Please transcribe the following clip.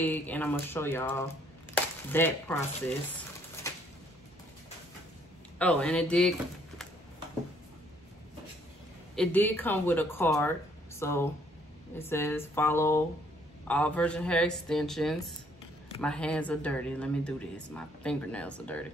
And I'm gonna show y'all that process. Oh, and it did come with a card. So it says follow all Virgin Hair Extensions. My hands are dirty. Let me do this. My fingernails are dirty.